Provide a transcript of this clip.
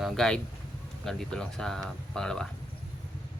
Guide. Hanggang dito lang sa pangalawa.